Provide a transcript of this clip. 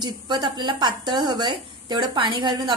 जितपत आपल्याला पातळ हवंय तेवढं पाणी घालून.